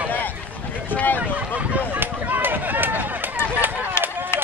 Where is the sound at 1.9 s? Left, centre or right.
Right.